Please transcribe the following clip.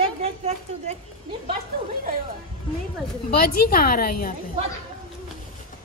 देख देख देख तू देख। नहीं बस तो नहीं रहे हो। नहीं बज रही। बजी कहाँ रहा है यहाँ पे?